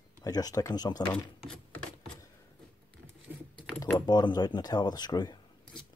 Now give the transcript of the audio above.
by just sticking something on till it bottoms out in the top of the screw.